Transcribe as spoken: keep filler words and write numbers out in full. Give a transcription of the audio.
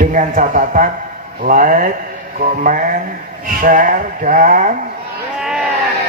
Dengan catatan like, comment, share, dan.